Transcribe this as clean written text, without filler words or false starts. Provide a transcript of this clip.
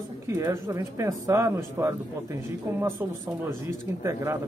Que é justamente pensar no estuário do Potengi como uma solução logística integrada.